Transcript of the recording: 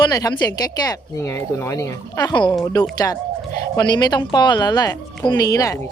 ตัวไหนทำเสียงแก๊ก นี่ไงไอ้ตัวน้อยนี่ไง ๆอ้าวโหดุจัด วันนี้ไม่ต้องป้อนแล้วแหละ พรุ่งนี้แหละ